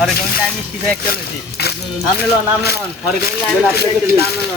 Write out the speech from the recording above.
হরে coin আমি মিষ্টি একটা লইছি। আপনি লন, আপনি লন। হরে কইন আমি মিষ্টি একটা লইছি, আপনি লন।